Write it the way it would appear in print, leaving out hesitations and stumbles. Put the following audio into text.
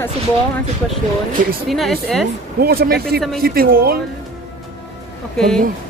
Subong ang sitwasyon. Di na SS? Oo, sa may City Hall. Okay. Ano?